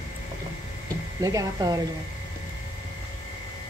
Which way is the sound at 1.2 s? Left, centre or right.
Centre.